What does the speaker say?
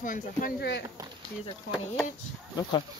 One's 100. These are 20 each. Okay.